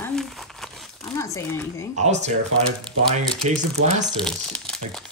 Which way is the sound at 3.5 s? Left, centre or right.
Right.